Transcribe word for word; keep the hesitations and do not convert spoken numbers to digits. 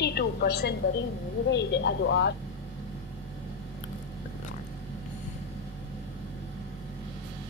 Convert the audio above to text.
Two percent ಬರೀ ನೀರೇ ಇದೆ. ಅದು.